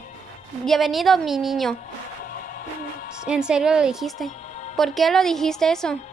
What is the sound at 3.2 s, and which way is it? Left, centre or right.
A woman's voice, centre.